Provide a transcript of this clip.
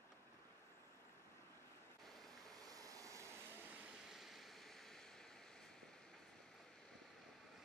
(no speech)